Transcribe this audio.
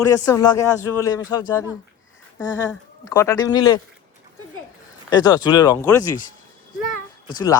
এসছে ভ্লগে আসবে বলে, আমি সব জানি। হ্যাঁ, কটা ডিম নিলে? এই তো চুলে রং করেছিস? প্রচুর।